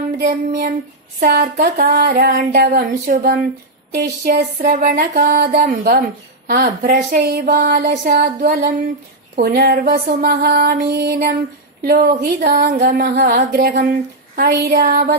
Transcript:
രമ്യം സാർക്കകാരാണ്ഡവം ശുഭം തിഷ്യശ്രവണകാദംബം അഭ്രശൈവാലശാദ്വലം പുനർവസുമഹാമീനം ലോഹിതാംഗമഹാഗ്രഹം. ഐരാവ.